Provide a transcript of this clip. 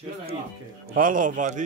Halo, ba.